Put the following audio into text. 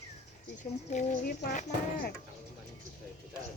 สีชมพูวิบวับมาก